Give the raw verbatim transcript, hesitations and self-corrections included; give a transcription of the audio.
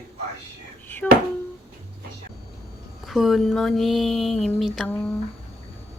슝. Good morning입니다.